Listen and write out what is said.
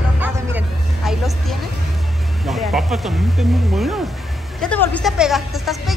Horneado, miren, ahí los tienen. Las papas también están muy buenas. Ya te volviste a pegar, te estás pegando.